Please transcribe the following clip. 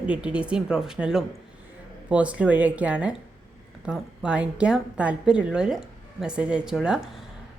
DTDCയും പ്രൊഫഷണലും post വഴിയൊക്കെയാണ്. അപ്പം വാങ്ങിക്കാൻ താല്പര്യമുള്ളവർ മെസ്സേജ് അയച്ചോളാം.